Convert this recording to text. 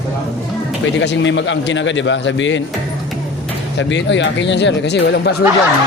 Pwede kasing may mag-angkin agad, di ba? Sabihin, "Oy, akin yan, sir, kasi walang password yan."